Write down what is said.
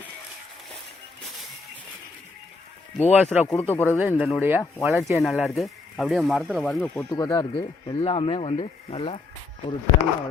பூவாஸ்திரா கொடுத்த பிறகு இதனுடைய வளர்ச்சியே நல்லாயிருக்கு. அப்படியே மரத்தில் பாருங்க, கொத்து கொத்தாக இருக்குது. எல்லாமே வந்து நல்லா ஒரு திறனாக.